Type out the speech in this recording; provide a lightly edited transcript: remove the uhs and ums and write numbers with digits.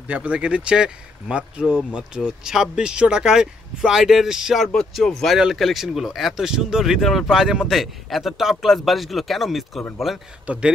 আপনাদেরকে দিচ্ছে মাত্র মাত্র 2600 টাকায় ফ্রাইডের সর্বোচ্চ ভাইরাল কালেকশনগুলো। এত সুন্দর রিজনেবল প্রাইসের মধ্যে এত টপ ক্লাস বালিশগুলো কেন মিস করবেন বলেন তো? দেরি।